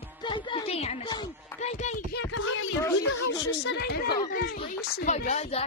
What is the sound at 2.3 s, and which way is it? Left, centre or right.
Speech, left.